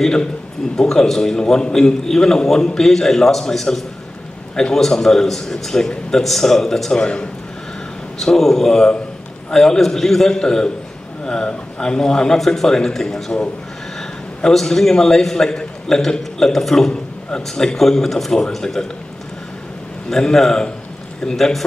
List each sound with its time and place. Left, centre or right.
0.0 s a man's voice: centre
8.2 s a man's voice: centre
20.1 s a man's voice: centre